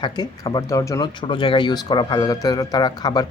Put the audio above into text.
থাকে। খাবার দেওয়ার জন্য ছোটো জায়গায় ইউজ করা ভালো, যাতে তারা খাবার।